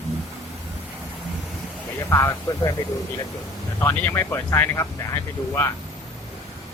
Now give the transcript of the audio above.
เดี๋ยวจะพาเพื่อนๆไปดูทีละจุด แต่ตอนนี้ยังไม่เปิดใช้นะครับ แต่ให้ไปดูว่า